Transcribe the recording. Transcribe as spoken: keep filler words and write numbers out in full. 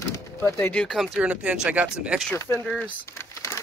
But they do come through in a pinch. I got some extra fenders.